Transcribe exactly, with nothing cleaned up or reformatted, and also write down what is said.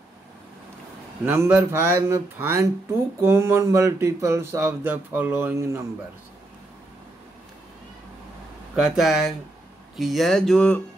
Number five में find two common multiples of the following numbers. कहता है कि यह जो।